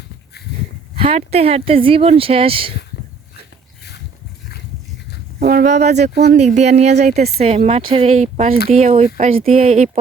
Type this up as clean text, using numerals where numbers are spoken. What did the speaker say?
হাঁটতে হাঁটতে জীবন শেষ। আমার বাবা যে কোন দিক দিয়ে নিয়ে যাইতেছে, মাঠের এই পাশ দিয়ে ওই পাশ দিয়ে এই।